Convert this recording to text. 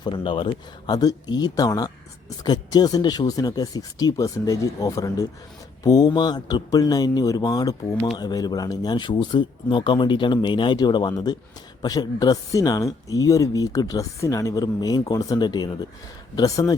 Offer ഉണ്ടാവാറ്. അത് ഈ തവണ സ്കെച്ചേഴ്സിന്റെ ഷൂസിനൊക്കെ 60% ഓഫറുണ്ട്. പൂമ 999-ന് ഒരുപാട് പൂമ അവൈലബിൾ ആണ്. ഞാൻ ഷൂസ് നോക്കാൻ വേണ്ടിയിട്ടാണ് മെയിനായിട്ട് ഇവിടെ വന്നത്. പക്ഷേ ഡ്രസ്സിനാണ് ഈ ഒരു വീക്ക് ഡ്രസ്സിനാണ് ഇവർ മെയിൻ കോൺസെൻട്രേറ്റ് ചെയ്യുന്നത്. ഡ്രസ്സെന്ന്.